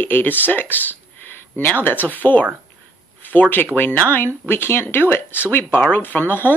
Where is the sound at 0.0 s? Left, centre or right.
Left.